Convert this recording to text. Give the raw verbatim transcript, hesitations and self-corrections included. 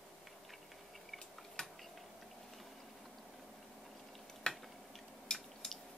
(no speech)